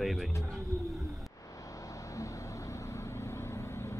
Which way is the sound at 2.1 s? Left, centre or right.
Left.